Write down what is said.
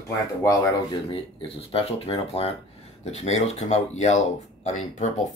The plant that Wild Edel gives me is a special tomato plant. The tomatoes come out yellow, I mean purple.